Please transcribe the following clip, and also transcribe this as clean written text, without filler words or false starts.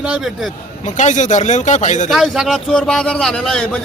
नाही भेटत. मग काय जर धरल्यावर काय फायदा? काय सगळा चोर बाजार झालेला आहे म्हणजे.